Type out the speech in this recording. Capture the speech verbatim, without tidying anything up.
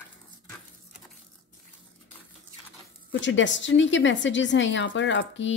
कुछ डेस्टिनी के मैसेजेस हैं यहाँ पर आपकी।